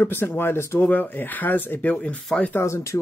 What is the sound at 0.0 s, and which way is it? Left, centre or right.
Speech, left.